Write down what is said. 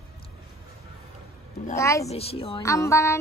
Guys বেশি হয় আম।